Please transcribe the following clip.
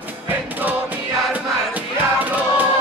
Vendo mi alma al diablo.